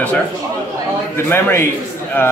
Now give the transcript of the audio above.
The memory.